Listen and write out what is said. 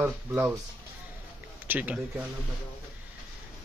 Blouse. ठीक है।